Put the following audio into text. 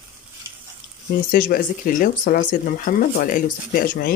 ما ننساش بقى ذكر الله والصلاة على سيدنا محمد وعلى اله وصحبه أجمعين.